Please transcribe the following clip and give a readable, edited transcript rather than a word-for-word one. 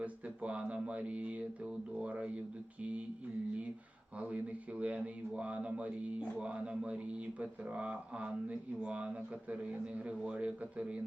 Степана, Марії, Теодора, Євдокії, Іллі, Галини, Хелени, Івана, Марії, Івана, Марії, Петра, Анни, Івана, Катерини, Григорія, Катерини.